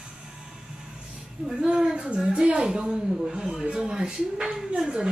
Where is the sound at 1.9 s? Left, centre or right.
Right.